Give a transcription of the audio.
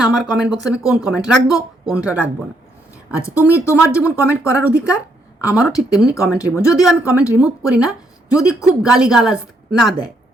আমার কমেন্ট বক্সে আমি কোন কমেন্ট রাখবো, কোনটা রাখবো না। আচ্ছা, তুমি তোমার যেমন কমেন্ট করার অধিকার, আমারও ঠিক তেমনি কমেন্ট রিমুভ। যদিও আমি কমেন্ট রিমুভ করি না, যদি খুব গালিগালাজ না দেয়।